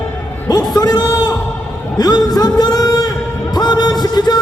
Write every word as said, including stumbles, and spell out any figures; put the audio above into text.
목소리로 윤석열을 파면시키자!